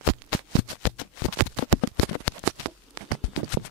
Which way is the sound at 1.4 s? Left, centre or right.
Left.